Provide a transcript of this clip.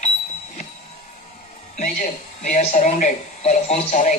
Major, we are surrounded. వాళ్ళ force చాలా.